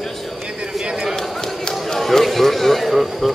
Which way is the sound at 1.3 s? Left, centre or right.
Centre.